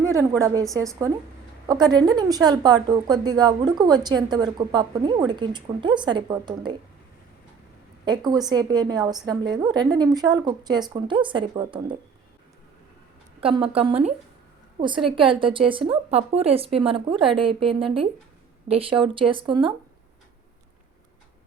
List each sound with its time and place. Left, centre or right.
0.0 s a woman's voice: centre
8.0 s speech: centre
13.4 s a woman's voice: right